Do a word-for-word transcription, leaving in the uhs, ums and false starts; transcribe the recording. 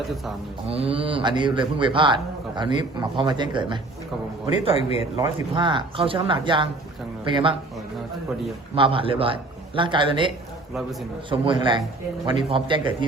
จุดสาม อืมอันนี้เลยเพิ่งไปพลาด ครับ อันนี้มาพอมาแจ้งเกิดไหม ครับผม วันนี้ต่อยเวทร้อยสิบห้าเข้าชั่งน้ำหนักยัง ช่าง เป็นไงบ้าง เออน่าจะพอดีครับ มาผ่านเรียบร้อย ร่างกายตอนนี้ ร้อยเปอร์เซ็นต์ สมบูรณ์แข็งแรง วันนี้พร้อมแจ้งเกิดที่